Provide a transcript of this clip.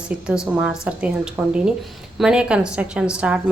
ಇತ್ತು, ಸುಮಾರು ಸರ್ತಿ ಹಂಚ್ಕೊಂಡೀನಿ. ಮನೆ ಕನ್ಸ್ಟ್ರಕ್ಷನ್ ಸ್ಟಾರ್ಟ್.